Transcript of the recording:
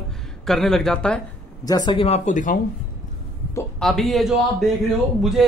करने लग जाता है। जैसा कि मैं आपको दिखाऊं तो अभी ये जो आप देख रहे हो, मुझे।